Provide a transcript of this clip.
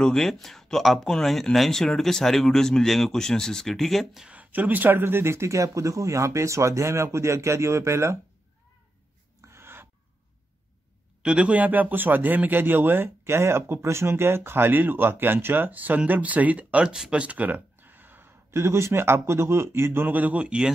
करोगे तो आपको 9th standard के सारे वीडियोस मिल जाएंगे क्वेश्चन के, ठीक है। चलो भी स्टार्ट करते हैं, देखते क्या आपको। देखो यहाँ पे स्वाध्याय में आपको दिया, क्या दिया हुआ है पहला। तो देखो यहाँ पे आपको स्वाध्याय में क्या दिया हुआ है, क्या है आपको प्रश्न क्या है, खालील वाक्यांचा संदर्भ सहित अर्थ स्पष्ट करा। तो देखो इसमें आपको देखो ये दोनों का देखो ये।